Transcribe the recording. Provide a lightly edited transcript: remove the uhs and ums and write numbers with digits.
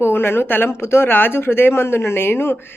తలంపుతో రాజు హృదయమందున నేను.